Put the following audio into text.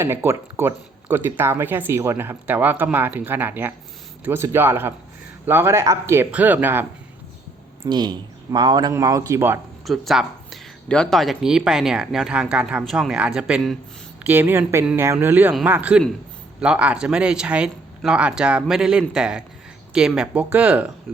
เนี่ยกดติดตามไว้แค่ 4 คนนะครับ แต่ว่าก็มาถึงขนาดเนี้ยถือว่าสุดยอดแล้วครับ เราก็ได้อัปเกรดเพิ่มนะครับ นี่เมาส์ทั้งเมาส์คีย์บอร์ดสุดจับ เดี๋ยวต่อจากนี้ไปเนี่ยแนวทางการทำช่องเนี่ยอาจจะเป็นเกมที่มันเป็นแนวเนื้อเรื่องมากขึ้น เราอาจจะไม่ได้ใช้เราอาจจะไม่ได้เล่นแต่เกมแบบโป๊กเกอร์